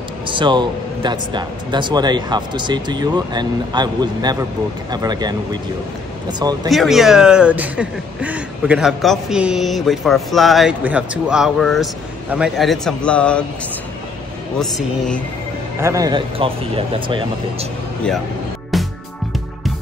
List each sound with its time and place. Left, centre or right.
0.3 s speech: centre
6.7 s speech: centre
14.6 s speech: centre
15.8 s speech: centre
18.7 s music: centre